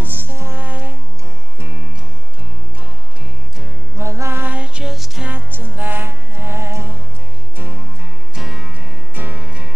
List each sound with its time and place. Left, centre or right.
0.0 s music: right
3.9 s music: right
4.4 s music: right
4.8 s music: centre
5.3 s music: right
8.4 s music: centre
9.1 s music: right
9.4 s music: centre